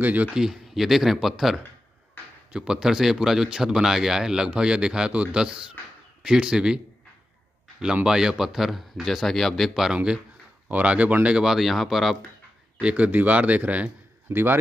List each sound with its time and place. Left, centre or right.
0.0 s speech: right
0.3 s speech: centre
7.8 s speech: centre
9.9 s speech: centre
11.2 s speech: centre
12.7 s speech: right
14.3 s a man's voice: right